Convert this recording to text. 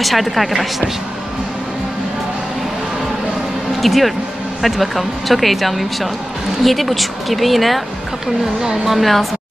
Başardık arkadaşlar. Gidiyorum. Hadi bakalım. Çok heyecanlıyım şu an. 7.30 gibi yine kapının önünde olmam lazım.